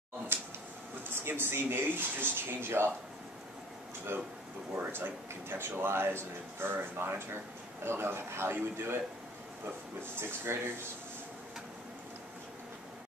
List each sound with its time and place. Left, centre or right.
0.3 s a sound: right
1.1 s speech: right
4.9 s a man's voice: right
10.1 s speech: right